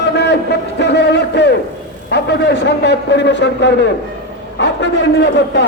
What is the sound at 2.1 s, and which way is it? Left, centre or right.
A man's voice, left.